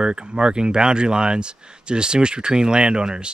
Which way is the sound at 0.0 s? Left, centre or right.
Right.